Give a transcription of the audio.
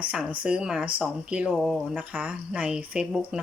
สั่งซื้อมา 2 กิโลนะคะใน Facebook นะ